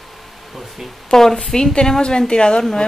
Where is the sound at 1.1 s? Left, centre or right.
Centre.